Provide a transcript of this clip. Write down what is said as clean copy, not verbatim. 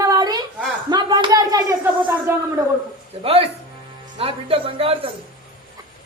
వాడి మా బంగారు కాయ చేసుకపోతాడు దొంగ ముండ కొడుకు. శభాష్, నా బిడ్డ బంగారు తల్లి.